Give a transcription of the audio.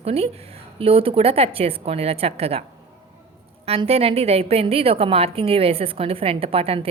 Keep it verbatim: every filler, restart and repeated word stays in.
లోతు కూడా కట్ చేసుకోండి ఇలా చక్కగా. అంతేనండి, ఇది అయిపోయింది. ఇది ఒక మార్కింగ్ వేసేసుకోండి ఫ్రంట్ పార్ట్ అంతే.